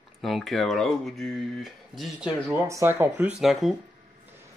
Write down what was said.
Donc voilà, au bout du 18e jour, 5 en plus d'un coup.